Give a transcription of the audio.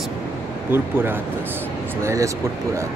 Purpuratas, as lélias purpuratas.